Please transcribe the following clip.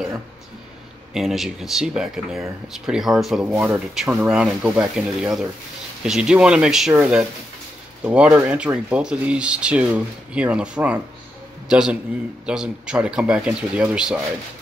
There. And as you can see back in there, it's pretty hard for the water to turn around and go back into the other. Because you do want to make sure that the water entering both of these two here on the front doesn't try to come back in through the other side.